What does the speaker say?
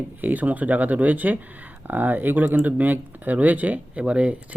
এই সমস্ত জায়গাতে রয়েছে, এগুলো কিন্তু মেঘ রয়েছে। এবারে।